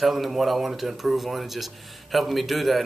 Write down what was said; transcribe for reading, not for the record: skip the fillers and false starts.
Telling them what I wanted to improve on and just helping me do that.